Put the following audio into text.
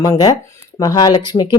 ஆமாங்க, மகாலட்சுமிக்கு.